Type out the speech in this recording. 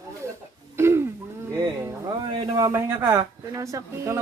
Okay, ay, namamahinga ka. Pinasakit. Ikaw.